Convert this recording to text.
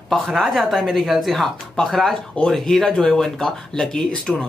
पखराज आता है मेरे ख्याल से, हाँ पखराज और हीरा जो है वो इनका लकी स्टोन।